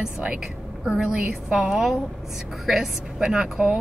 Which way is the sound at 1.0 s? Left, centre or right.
Centre.